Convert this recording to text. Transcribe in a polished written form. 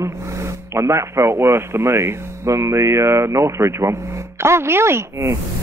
And that felt worse to me than the Northridge one. Oh, really? Mm.